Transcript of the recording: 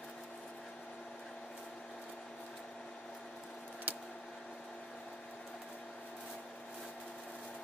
(no speech)